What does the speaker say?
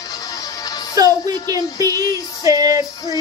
So we can be set free.